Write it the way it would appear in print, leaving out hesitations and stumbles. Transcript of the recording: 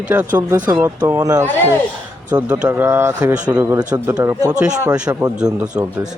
এটা চলতেছে বর্তমানে আজকে 14 টাকা থেকে শুরু করে 14 টাকা 25 পয়সা পর্যন্ত চলতেছে।